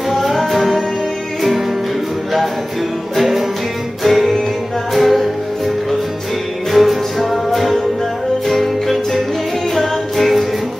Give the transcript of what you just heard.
ไว้ ดูแลตัวเองดีๆนะ คนที่อยู่ทางนั้นคนที่นี้ยังคิดถึง